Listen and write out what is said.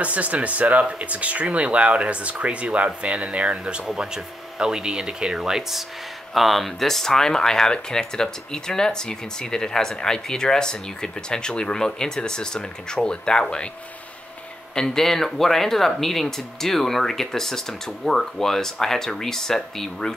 The system is set up. It's extremely loud. It has this crazy loud fan in there, and there's a whole bunch of LED indicator lights. This time I have it connected up to Ethernet, so you can see that it has an IP address, and you could potentially remote into the system and control it that way. And then what I ended up needing to do in order to get this system to work was I had to reset the root.